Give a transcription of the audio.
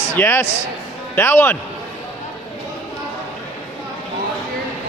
Yes. That one.